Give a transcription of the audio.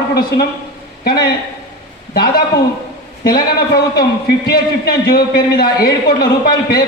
వస్తున్నాం. కానీ దాదాపు తెలంగాణ ప్రభుత్వం 58, 59 జీవో పేరు మీద 7 కోట్ల రూపాయలు.